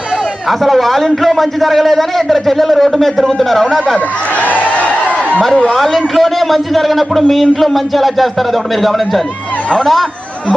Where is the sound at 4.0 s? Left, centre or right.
Left.